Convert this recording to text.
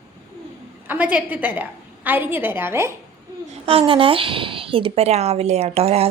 അമ്മ ചെത്തി തരാം, അരിഞ്ഞു തരാവേ. അങ്ങനെ ഇതിപ്പോൾ രാവിലെ കേട്ടോ.